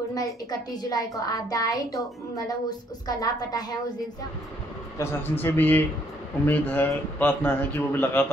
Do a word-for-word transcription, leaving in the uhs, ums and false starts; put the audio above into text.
में इकतीस जुलाई को आपदा आई तो मतलब उस उसका लापता है उस दिन से। प्रशासन से भी ये उम्मीद है, प्रार्थना है कि वो भी लगातार।